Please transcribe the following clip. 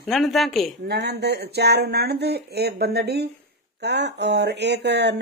ननदा के? ननद, चारों ननद, एक बंदड़ी का और एक।